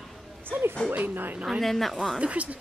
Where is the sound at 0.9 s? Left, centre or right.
Right.